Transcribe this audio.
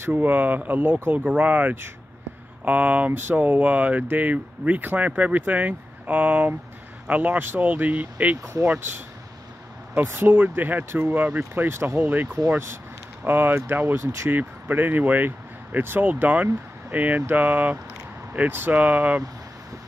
To a local garage. So they reclamp everything. I lost all the 8 quarts of fluid. They had to replace the whole 8 quarts. That wasn't cheap. But anyway, it's all done, and it's